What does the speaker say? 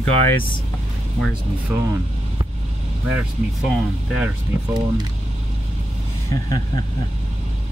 Guys, where's my phone? Where's my phone? There's my phone.